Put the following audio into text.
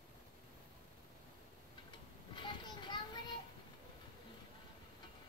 Something wrong with it?